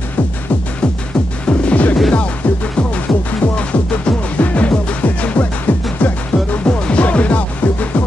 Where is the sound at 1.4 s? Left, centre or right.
Left.